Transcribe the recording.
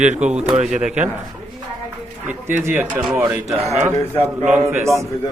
কবুতর এই যে দেখেন, তেজি একটা নর এটা, না? Long face.